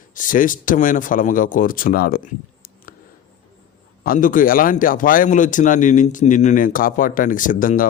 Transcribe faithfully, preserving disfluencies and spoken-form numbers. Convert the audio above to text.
శ్రేష్టమైన ఫలముగా కోరుచున్నాడు. అందుకు ఎలాంటి అపాయములు వచ్చినా నీ నుంచి నిన్ను నేను కాపాడటానికి సిద్ధంగా.